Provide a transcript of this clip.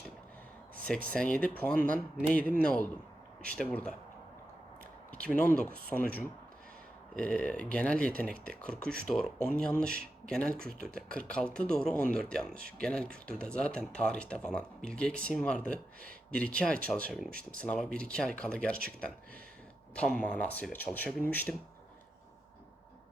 87 puanla neydim ne oldum? İşte burada. 2019 sonucum genel yetenekte 43 doğru 10 yanlış, genel kültürde 46 doğru 14 yanlış. Genel kültürde zaten tarihte falan bilgi eksiğim vardı. 1-2 ay çalışabilmiştim. Sınava 1-2 ay kala gerçekten tam manasıyla çalışabilmiştim.